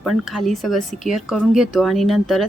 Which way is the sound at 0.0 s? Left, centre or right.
Centre.